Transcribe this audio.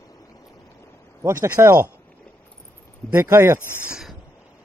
わ、来た来たよ。でかいやつ。